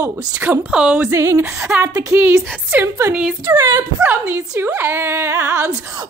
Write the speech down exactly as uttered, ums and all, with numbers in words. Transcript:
Composing at the keys, symphonies drip from these two hands.